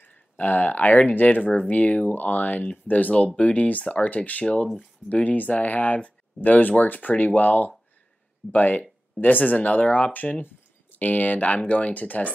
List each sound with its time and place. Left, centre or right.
0.0 s speech: left
11.0 s speech: left